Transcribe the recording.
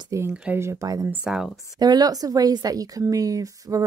the enclosure by themselves. There are lots of ways that you can move